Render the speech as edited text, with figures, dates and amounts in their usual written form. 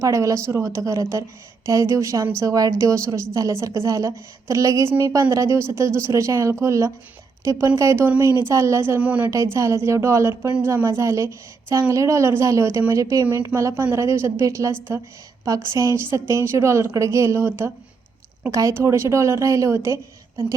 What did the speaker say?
पाडव्याला सुरू होतं खरं तर. त्याच दिवशी आमचं वाईट दिवस सुरू झाल्यासारखं झालं. तर लगेच मी 15 दिवसातच दुसरं चॅनल खोललं. ते पण काही 2 महिने चाललं असेल, मोनोटाईज झालं, त्याच्यावर डॉलर पण जमा झाले, चांगले डॉलर झाले होते. म्हणजे पेमेंट मला 15 दिवसात भेटलं असतं. पाक 86-87 डॉलरकडे गेलं होतं. काही थोडेसे डॉलर राहिले होते, पण ते.